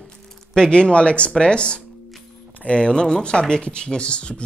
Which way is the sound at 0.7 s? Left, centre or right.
Left.